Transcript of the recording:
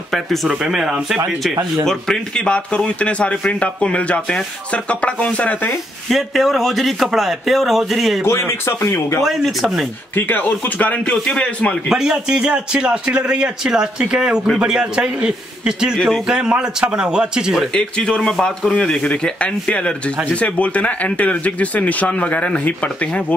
3500 रुपए में आराम से बेचे। और प्रिंट की बात करूं, इतने सारे प्रिंट आपको मिल जाते हैं। सर कपड़ा कौन सा रहता है? ये प्योर होजरी कपड़ा है, प्योर होजरी है, कोई मिक्सअप नहीं होगा, कोई मिक्सअप नहीं। ठीक है, और कुछ गारंटी होती है भैया इस माल की? बढ़िया चीज है, अच्छी लास्टिक लग रही है, अच्छी लास्टिक है, हुक भी बढ़िया अच्छा है, स्टील के हुक है, माल अच्छा बना हुआ, अच्छी चीज है। और एक चीज और मैं बात करूं, ये देखिए देखिए एंटी एलर्जी जिसे बोलते हैं ना, एंटी एलर्जिक, जिससे निशान वगैरह नहीं पड़ते हैं, वो।